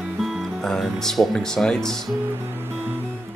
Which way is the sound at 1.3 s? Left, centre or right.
Centre.